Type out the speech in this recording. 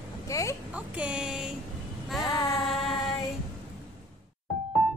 Oke? Oke. Bye.